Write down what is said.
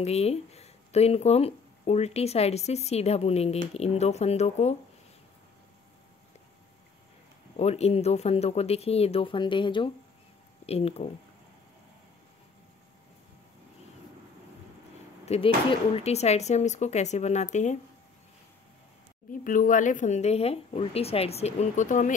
ये तो इनको हम उल्टी साइड से सीधा बुनेंगे, इन दो फंदों को और इन दो फंदों को। देखिए ये दो फंदे हैं जो इनको, तो देखिए उल्टी साइड से हम इसको कैसे बनाते हैं। भी ब्लू वाले फंदे हैं उल्टी साइड से, उनको तो हमें